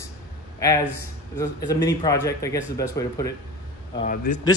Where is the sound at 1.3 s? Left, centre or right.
Centre.